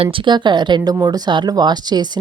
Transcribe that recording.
మంచిగా 2-3 సార్లు వాష్ చేసి.